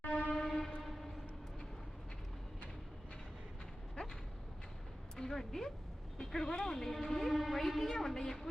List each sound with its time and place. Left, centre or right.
0.0 s train: left
0.3 s train: centre
5.1 s speech: centre